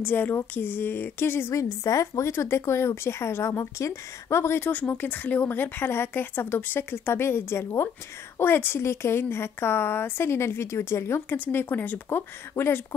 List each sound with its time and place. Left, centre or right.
0.0 s speech: left
1.5 s speech: left
4.6 s speech: left
11.2 s speech: left